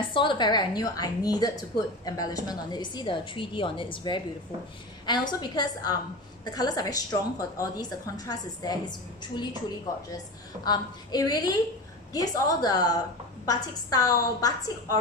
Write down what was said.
I saw the fabric, I knew I needed to put embellishment on it. You see the 3D on it is very beautiful. And also because the colors are very strong for all these, the contrast is there, it's truly, truly gorgeous. It really gives all the batik style, batik.